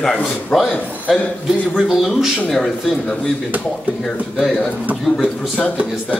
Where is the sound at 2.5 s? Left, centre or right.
Centre.